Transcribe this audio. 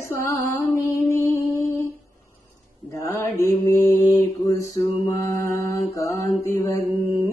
స్వామిని దాడిమి కుసుమ కాంతివర్ణిని.